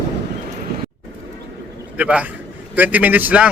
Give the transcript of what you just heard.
'Di ba? 20 minutes lang.